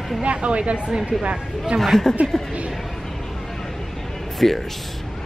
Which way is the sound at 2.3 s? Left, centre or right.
Left.